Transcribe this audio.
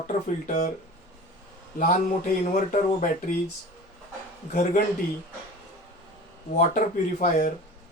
Water filter, लहान मोठे inverter व बॅटरीज, घरघंटी, वॉटर प्युरिफायर.